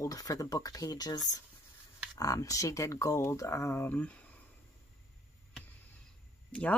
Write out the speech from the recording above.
For the book pages. She did gold. Yep.